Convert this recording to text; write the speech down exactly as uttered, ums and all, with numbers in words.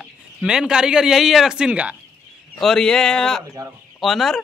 Main कारीगर यही है वैक्सीन का, और ये है ऑनर।